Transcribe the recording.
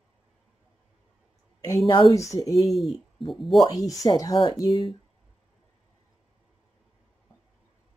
He knows what he said hurt you.